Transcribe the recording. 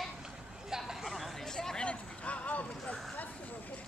I don't know, they just ran into each other. Oh, because Chester will hit.